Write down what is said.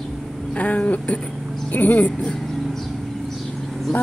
Ang.